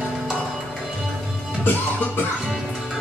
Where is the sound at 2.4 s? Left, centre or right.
Centre.